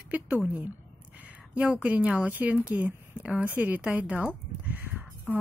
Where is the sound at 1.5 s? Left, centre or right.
Right.